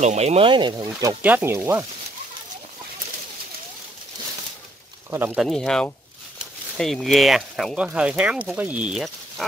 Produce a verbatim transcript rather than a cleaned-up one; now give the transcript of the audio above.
Lồng bẫy mới này thường chuột chết nhiều quá. Có động tĩnh gì không? Thấy im ghe, không có hơi hám, không có gì hết.